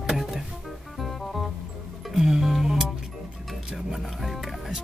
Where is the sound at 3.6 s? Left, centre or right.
Centre.